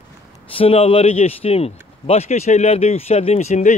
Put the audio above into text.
Sınavları geçtiğim, başka şeylerde yükseldiğim için değil.